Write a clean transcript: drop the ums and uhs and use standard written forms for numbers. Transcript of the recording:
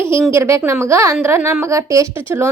ಹಿಂಗಿರ್ಬೇಕು ನಮಗೆ, ಅಂದ್ರೆ ನಮಗೆ ಟೇಸ್ಟ್ ಚಲೋ.